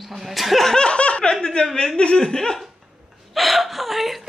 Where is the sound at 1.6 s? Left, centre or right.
Centre.